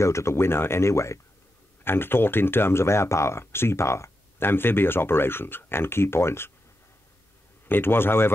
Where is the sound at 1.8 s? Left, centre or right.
Left.